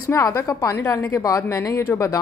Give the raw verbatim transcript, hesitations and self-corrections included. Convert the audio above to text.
इसमें आधा कप पानी डालने के बाद मैंने ये जो बादाम।